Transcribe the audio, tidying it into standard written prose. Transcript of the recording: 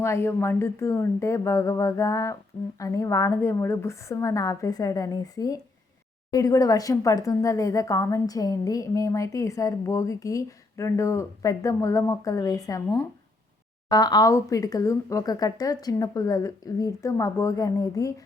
అయ్యో మండుతూ ఉంటే బగబగా అని వానదేవుడు బుస్సుమని ఆపేశాడు అనేసి. ఇది కూడా వర్షం పడుతుందా లేదా కామెంట్ చేయండి. మేమైతే ఈసారి భోగికి 2 పెద్ద ముళ్ళ మొక్కలు వేసాము. ఆవు పిడకలు, ఒక కట్ట చిన్న పుల్లలు, వీటితో మా భోగి అనేది.